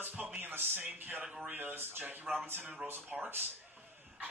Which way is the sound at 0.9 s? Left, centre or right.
Right.